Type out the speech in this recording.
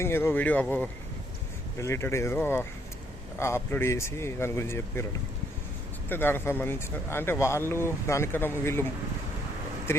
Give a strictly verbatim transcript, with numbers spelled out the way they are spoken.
ఏదో video related ఏదో upload చేసి దాని గురించి చెప్పారు. చెప్తే దానికి సంబంధించిన, అంటే వాళ్ళు దానికన్నా వీళ్ళు త్రీ.